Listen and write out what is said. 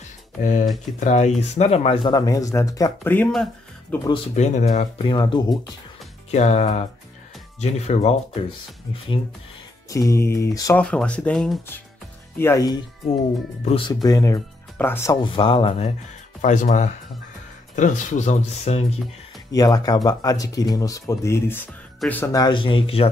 Que traz nada mais, nada menos, né, do que a prima do Bruce Banner, né, a prima do Hulk, que é a Jennifer Walters, enfim, que sofre um acidente e aí o Bruce Banner, para salvá-la, né, faz uma transfusão de sangue e ela acaba adquirindo os poderes. Personagem aí que já